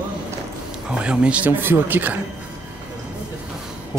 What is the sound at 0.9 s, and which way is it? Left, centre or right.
Speech, centre.